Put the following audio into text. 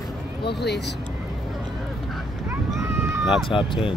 Well, please. Not top 10.